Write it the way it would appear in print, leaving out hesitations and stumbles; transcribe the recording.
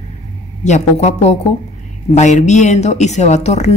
Ya poco a poco va hirviendo y se va tornando.